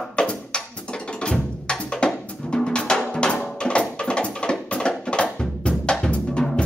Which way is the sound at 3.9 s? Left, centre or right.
Left.